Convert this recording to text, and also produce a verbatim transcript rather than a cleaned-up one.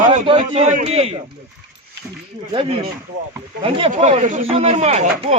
Я вижу. Да не, повар, тут все нормально.